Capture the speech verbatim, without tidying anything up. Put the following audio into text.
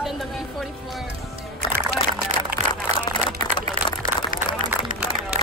Then the B forty-four up there.